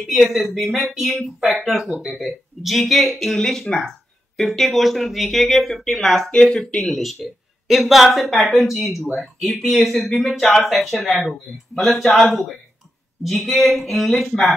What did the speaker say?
APSSB में तीन factors होते थे, GK, English, maths. 50 question GK के, 50 मैथ्स के, 50 इंग्लिश के। इस बार से पैटर्न चेंज हुआ है। APSSB में चार सेक्शन ऐड हो गए, मतलब चार हो गए, GK, English, maths.